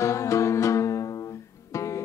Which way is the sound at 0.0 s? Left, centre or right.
Left.